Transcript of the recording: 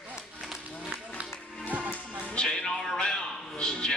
J&R Rounds.